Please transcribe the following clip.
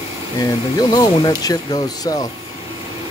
And you'll know when that chip goes south.